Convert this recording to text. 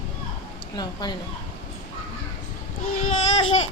নাও, পানি নাও।